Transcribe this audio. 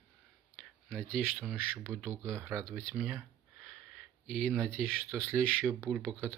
Надеюсь, что он еще будет долго радовать меня. И надеюсь, что следующая бульба, которая